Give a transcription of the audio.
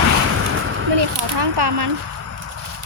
มื้อนี้เขาทางป่ามัน